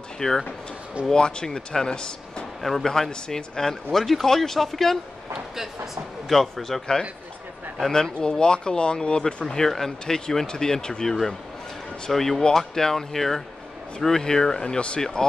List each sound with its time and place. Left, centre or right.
0.2 s speech: centre
1.1 s speech: left
2.6 s speech: centre
6.2 s speech: centre